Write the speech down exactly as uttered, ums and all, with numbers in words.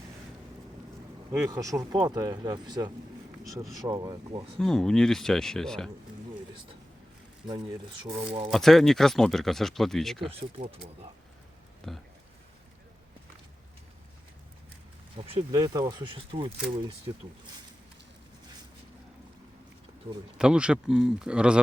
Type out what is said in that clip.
Ну их шурпатая, гля, вся шершавая, класс. Ну, нерестящаяся. Да, нерест. На нерест шуровала. А це не красноперка, це ж плотвичка. Это все плотва, да. Да. Вообще для этого существует целый институт, который Та лучше м,.